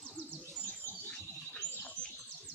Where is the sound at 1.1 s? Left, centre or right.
Left.